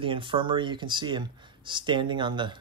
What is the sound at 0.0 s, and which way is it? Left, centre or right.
Speech, centre.